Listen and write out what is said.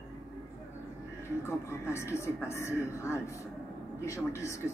Tu ne comprends pas ce qui s'est passé, Ralph. Les gens disent que